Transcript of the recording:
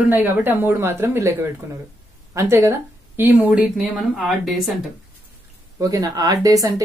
ఉన్నాయి కాబట్టి ఆ మూడు మాత్రం మీరు లెక్క పెట్టుకున్నారు అంతే కదా. ఈ మూడింటిని మనం ఆడ్ డేస్ అంటాం. ఓకేనా? ఆడ్ డేస్ అంటే.